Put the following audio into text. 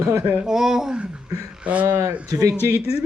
Oh. Aa, tüfekçiye gittiniz mi?